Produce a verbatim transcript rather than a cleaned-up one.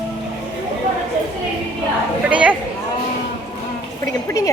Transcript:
பிடிங்க பிடிங்க பிடிங்க.